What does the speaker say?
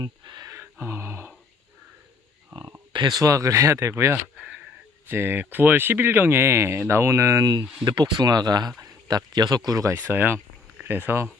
배수확을 해야 되고요. 이제 9월 10일경에 나오는 늦복숭아가 딱 6그루가 있어요. 그래서